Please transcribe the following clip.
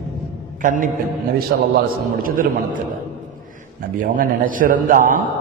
கன்னிப்பெண். நபி ஸல்லல்லாஹு அலைஹி வஸல்லம் முடிச்ச திருமணத்தில் நபி அவங்க நினைச்சிருந்தா.